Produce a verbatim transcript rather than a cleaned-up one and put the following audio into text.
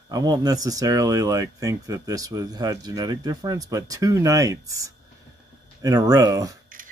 I won't necessarily like think that this was had genetic difference, but two nights in a row.